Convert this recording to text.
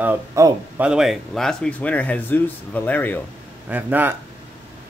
Oh, by the way, last week's winner, Jesus Valerio. I have not.